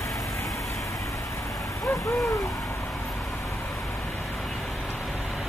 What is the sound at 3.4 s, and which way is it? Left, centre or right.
Vehicle, left.